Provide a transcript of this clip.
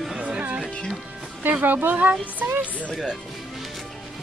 They're robo hamsters? Yeah, look at that.